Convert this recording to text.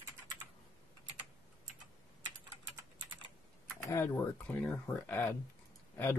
Adware cleaner or ad.